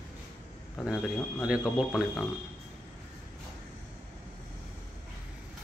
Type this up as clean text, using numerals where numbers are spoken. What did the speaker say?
பார்த்தீங்கன்னா தெரியும், நிறைய கபோர்ட் பண்ணியிருக்காங்க.